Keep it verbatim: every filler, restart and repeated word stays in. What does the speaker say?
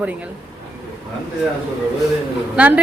போறீங்க? நன்றி தான் சொல்றேன், வேறு என்ன? நன்றி.